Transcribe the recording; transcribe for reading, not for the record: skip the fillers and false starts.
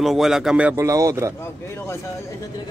No vuelva a cambiar por la otra. Tranquilo, esa tiene que.